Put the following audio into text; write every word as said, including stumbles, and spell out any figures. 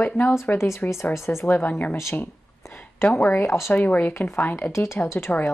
It knows where these resources live on your machine. Don't worry, I'll show you where you can find a detailed tutorial.